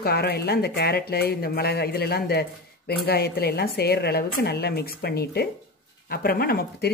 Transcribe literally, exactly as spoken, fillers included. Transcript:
காரம் எல்லாம் இந்த கேரட்டில், இந்த மிளகாய் இதிலெல்லாம், இந்த வெங்காயத்தில் எல்லாம் சேர்கிற அளவுக்கு நல்லா மிக்ஸ் பண்ணிவிட்டு அப்புறமா நம்ம திரி.